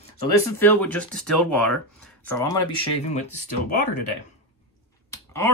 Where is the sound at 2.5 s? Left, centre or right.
Left.